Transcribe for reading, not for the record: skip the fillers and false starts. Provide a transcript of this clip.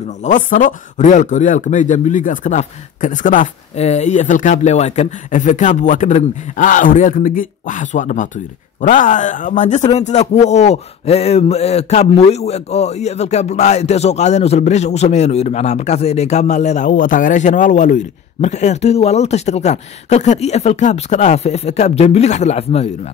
2 sano horyaalka may Champions League iska dhaaf, kan iska dhaaf, EFL Cup le waay, kan FA Cup waa ka dharag, horyaalka nagi waxaas waa dhamaato yiri. Waraa Manchester United kuwa oo cup mooy u eg oo EFL Cup la dhahay intay soo qaadeen oo celebration ugu sameeyeen uu yiri. Macnaha markaas ay dheheen cup maa leedahay, waa taageerayaashan waa loo yiri. Marka ciyaartoyda waa lala tashtay kalkaan EFL Cup iska dhaaf, FA Cup, Champions League xataa la caafimayo yiri.